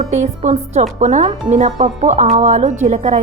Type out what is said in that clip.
Tea spoons చొప్పున మినపప్పు, ఆవాలు, జీలకర్ర.